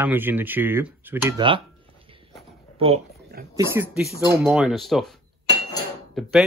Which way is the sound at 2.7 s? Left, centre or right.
Centre.